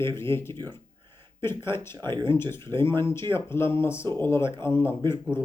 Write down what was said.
Devreye giriyor. Birkaç ay önce Süleymancı yapılanması olarak anılan bir grup.